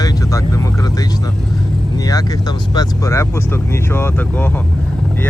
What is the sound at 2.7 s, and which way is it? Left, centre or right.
Speech, centre.